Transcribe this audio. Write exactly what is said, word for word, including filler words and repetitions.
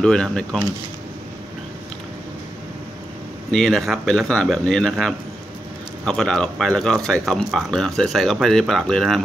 ด้วยนะครับในกล้อง นี่นะครับ เป็นลักษณะแบบนี้นะครับ เอากระดาษออกไปแล้วก็ใส่คำปากเลยนะใส่ใส่เข้าไปในปากเลยนะฮะ